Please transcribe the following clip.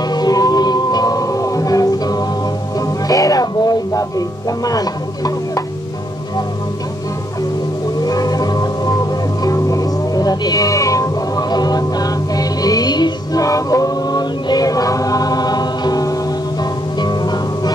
Era boy, papi. Come on. Espérate. Feliz no volverá.